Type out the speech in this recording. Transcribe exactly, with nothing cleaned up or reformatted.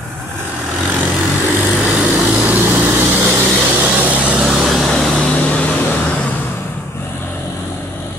(no speech)